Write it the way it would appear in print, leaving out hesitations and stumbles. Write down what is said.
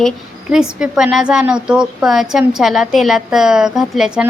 क्रिस्पीपणा जाणवतो चमच्याला तेलात घातल्याच्या.